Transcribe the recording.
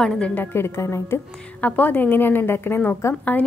ഇത് ഉണ്ടാക്കിയെടുക്കാനായിട്ട്. അപ്പോൾ അതെങ്ങനെയാണ് ഉണ്ടാക്കണേ നോക്കാം. അതിന്.